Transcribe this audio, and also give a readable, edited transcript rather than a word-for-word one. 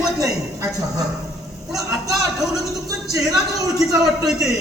आठवत नाही. अच्छा, हा. पण आता आठवलं की तुमचा चेहरा का ओळखीचा वाटतोय ते.